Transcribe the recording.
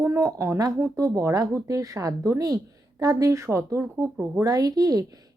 কোনো অনাহুত বরাহুতের সাধ্য নেই তাদের সতর্ক প্রহরা এড়িয়ে।